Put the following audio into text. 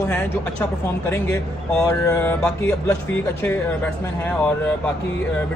हैं जो अच्छा परफॉर्म करेंगे और बाकी अब्दुल्ला शफीक अच्छे बैट्समैन हैं और बाकी।